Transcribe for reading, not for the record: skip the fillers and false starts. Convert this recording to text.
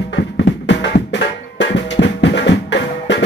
(no speech)